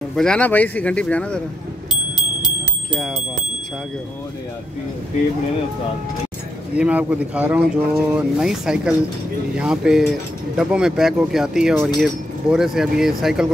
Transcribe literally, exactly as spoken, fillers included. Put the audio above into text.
बजाना भाई, इसकी घंटी बजाना ज़रा। क्या बात, अच्छा आ गया। ये मैं आपको दिखा रहा हूँ जो नई साइकिल यहाँ पे डब्बों में पैक होके आती है और ये बोरे से अब ये साइकिल को।